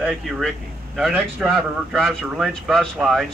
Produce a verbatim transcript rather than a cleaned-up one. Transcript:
Thank you, Ricky. Our next driver drives for Lynch Bus Lines.